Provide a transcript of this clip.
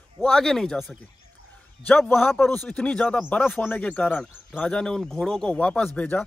वो आगे नहीं जा सके। जब वहां पर उस इतनी ज्यादा बर्फ होने के कारण राजा ने उन घोड़ों को वापस भेजा।